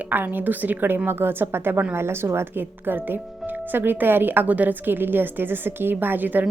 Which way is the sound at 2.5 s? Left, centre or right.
Right.